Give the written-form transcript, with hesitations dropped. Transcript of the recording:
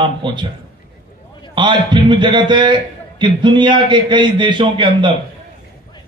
पहुंचा। आज फिल्म जगत है कि दुनिया के कई देशों के अंदर।